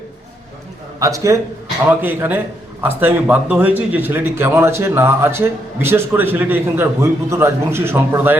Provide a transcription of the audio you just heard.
আজকে আমাকে এখানে আসতে আমি বাধ্য হয়েছি যে ছেলেটি কেমন আছে না আছে, বিশেষ করে ছেলেটি এখানকার ভূমিপুত্র রাজবংশী সম্প্রদায়ের।